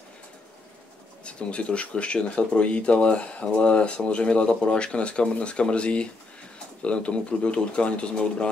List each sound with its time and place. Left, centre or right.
1.2 s speech: left